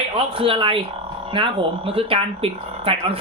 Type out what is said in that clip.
Off คืออะไรนะครับผมมันคือการปิดแฟลช on.